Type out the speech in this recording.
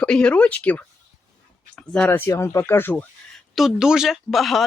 Огірочків, зараз я вам покажу. Тут дуже багато.